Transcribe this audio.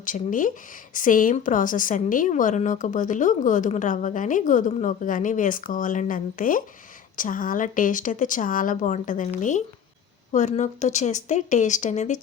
Same process అండి. వరినూక బదులు గోధుమ రవ్వ కానీ గోధుమ నూక కానీ వేసుకోవాలండి, అంతే. చాలా టేస్ట్ అయితే చాలా బాగుంటుందండి. వరినూకతో చేస్తే టేస్ట్ అనేది.